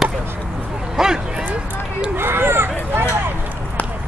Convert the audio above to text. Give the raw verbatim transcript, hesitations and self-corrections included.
Hey!